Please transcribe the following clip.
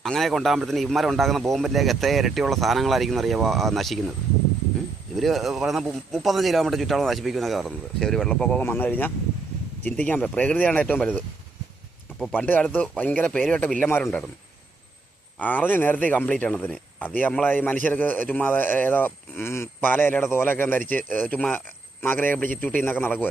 അങ്ങനെയൊക്കെ ഉണ്ടാകുമ്പോഴത്തേന് ഇവന്മാരുണ്ടാക്കുന്ന ബോംബിന്റെയൊക്കെ എത്ര ഇരട്ടിയുള്ള സാധനങ്ങളായിരിക്കും അറിയാമോ നശിക്കുന്നത്. ഇവർ പറയുന്ന 35 കിലോമീറ്റർ ചുറ്റളവ് നശിപ്പിക്കുമെന്നൊക്കെ പറയുന്നത്. പക്ഷേ ഒരു വെള്ളപ്പൊക്കമൊക്കെ വന്നു കഴിഞ്ഞാൽ ചിന്തിക്കാൻ പറ്റും. പ്രകൃതിയാണ് ഏറ്റവും വലുത്. അപ്പോൾ പണ്ട് കാലത്ത് ഭയങ്കര പേരുകേട്ട വില്ലന്മാരുണ്ടായിരുന്നു. അറിഞ്ഞ് നേരത്തെ കംപ്ലീറ്റ് ആണ് അതിന്. അത് നമ്മളെ ഈ മനുഷ്യർക്ക് ചുമ്മാ ഏതോ പാലയിലയുടെ തോലൊക്കെ ധരിച്ച് ചുമ്മാ മാക്രയൊക്കെ പിടിച്ച് ചുട്ടി എന്നൊക്കെ നടക്കുമായിരുന്നു.